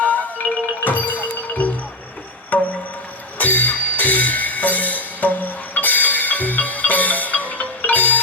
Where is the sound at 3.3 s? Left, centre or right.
Left.